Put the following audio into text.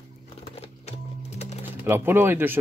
Alors pour l'oreille de